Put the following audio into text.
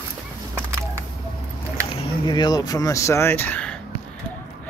I'll give you a look from this side.